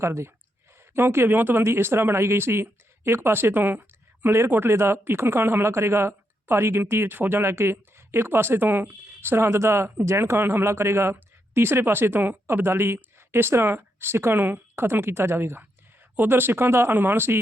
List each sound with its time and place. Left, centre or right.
0.0 s speech: right
1.6 s speech: right